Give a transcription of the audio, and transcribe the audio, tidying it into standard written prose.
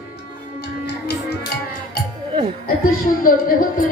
এত সুন্দর দেহ।